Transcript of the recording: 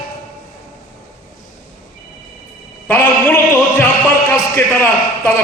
তারা মূলত হচ্ছে আব্বার কাজকে তারা তারা।